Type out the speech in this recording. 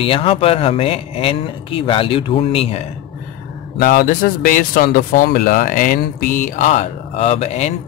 यहाँ पर हमें n की वैल्यू ढूंढनी है। Now this is based on the formula NPR। अब